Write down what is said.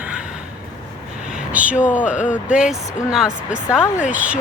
Що десь у нас писали, що